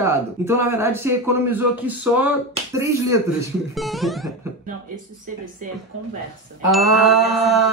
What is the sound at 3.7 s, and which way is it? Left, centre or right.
Music, centre.